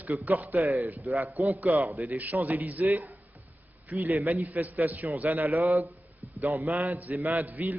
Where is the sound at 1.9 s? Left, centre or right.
Right.